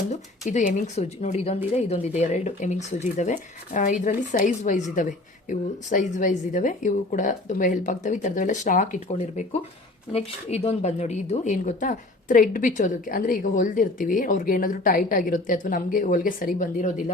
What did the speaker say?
ಒಂದು ಇದು ಎಮಿಂಗ್ ಸೂಜಿ ನೋಡಿ, ಇದೊಂದಿದೆ, ಇದೊಂದಿದೆ, ಎರಡು ಎಮಿಂಗ್ ಸೂಜಿ ಇದ್ದಾವೆ. ಇದರಲ್ಲಿ ಸೈಜ್ ವೈಸ್ ಇದ್ದಾವೆ, ಇವು ಸೈಜ್ ವೈಸ್ ಇದ್ದಾವೆ. ಇವು ಕೂಡ ತುಂಬ ಹೆಲ್ಪ್ ಆಗ್ತವೆ. ಈ ಥರದವೆಲ್ಲ ಸ್ಟಾಕ್ ಇಟ್ಕೊಂಡಿರಬೇಕು. ನೆಕ್ಸ್ಟ್ ಇದೊಂದು ಬಂದು ನೋಡಿ, ಇದು ಏನು ಗೊತ್ತಾ, ಥ್ರೆಡ್ ಬಿಚ್ಚೋದಕ್ಕೆ. ಅಂದರೆ ಈಗ ಹೊಲ್ದಿರ್ತೀವಿ, ಅವ್ರಿಗೆ ಏನಾದರೂ ಟೈಟ್ ಆಗಿರುತ್ತೆ ಅಥವಾ ನಮಗೆ ಹೊಲಿಗೆ ಸರಿ ಬಂದಿರೋದಿಲ್ಲ.